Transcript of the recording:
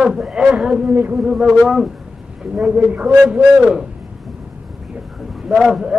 אחד מנקודה בארון כנגד כופר. דף.